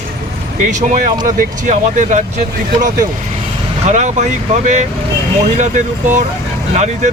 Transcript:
এই সময় আমরা দেখছি আমাদের রাজ্যের ত্রিপুরাতেও ধারাবাহিকভাবে মহিলাদের উপর, নারীদের।